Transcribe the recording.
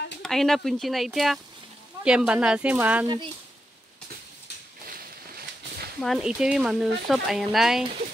Ahina punchi na etia camp bana ase moikhan. Moikhan etia bi manu sob ahia nai.